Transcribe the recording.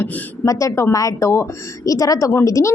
ಮತ್ತು ಟೊಮ್ಯಾಟೊ ಈ ಥರ ತೊಗೊಂಡಿದ್ದೀನಿ.